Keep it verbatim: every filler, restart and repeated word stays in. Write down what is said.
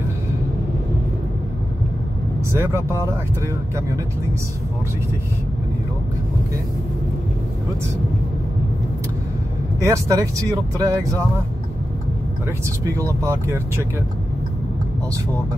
Zebrapaden achter de camionet links, voorzichtig. En hier ook. Oké. Goed. Eerste rechts hier op het rijexamen. Rechtse spiegel een paar keer checken als voorbereiding.